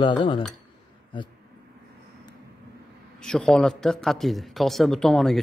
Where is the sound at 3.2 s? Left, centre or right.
Centre.